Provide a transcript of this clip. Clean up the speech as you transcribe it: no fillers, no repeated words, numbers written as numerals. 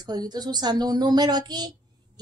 Jueguitos usando un número aquí.